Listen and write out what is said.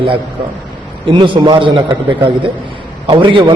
Lac ಇನ್ನೂ ಸುಮಾರು ಜನ ಕಟ್ಟಬೇಕಾಗಿದೆ ಅವರಿಗೆ.